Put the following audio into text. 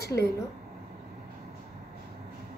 ले लो।